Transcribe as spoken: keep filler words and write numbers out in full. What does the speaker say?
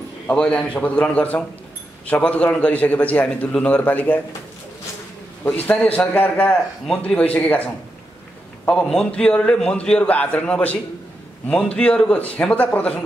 अब अहिले हामी शपथ ग्रहण गर्छौँ। शपथ ग्रहण गरिसकेपछि हामी दुल्लु नगरपालिका स्थानीय सरकारका मन्त्री भइसकेका छौँ। अब मन्त्रीहरूले मन्त्रीहरूको आचरणमा बसी मन्त्रीहरूको क्षमता प्रदर्शन।